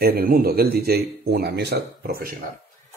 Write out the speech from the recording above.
en el mundo del DJ una mesa profesional.